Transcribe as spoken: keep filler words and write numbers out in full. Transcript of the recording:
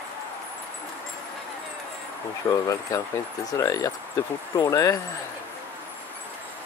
Hon kör väl kanske inte sådär jättefort då, nej.